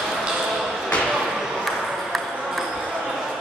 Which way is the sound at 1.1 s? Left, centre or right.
Centre.